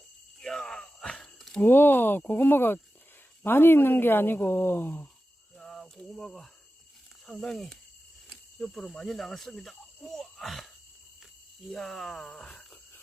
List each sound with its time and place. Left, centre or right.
0.3 s groan: centre
1.6 s speech: left
5.5 s cricket: centre
6.1 s speech: centre
11.7 s speech: centre